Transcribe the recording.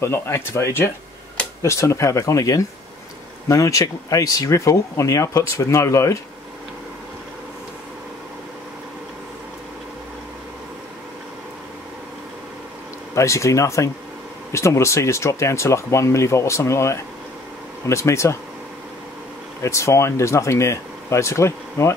But not activated yet. Let's turn the power back on again. Now I'm going to check AC ripple on the outputs with no load. Basically nothing. It's normal to see this drop down to like 1 millivolt or something like that on this meter. It's fine, there's nothing there basically. Right.